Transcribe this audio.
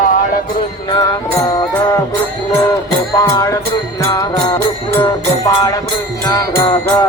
Krishna Radha Krishna Gopal Krishna Krishna Gopal Krishna Radha.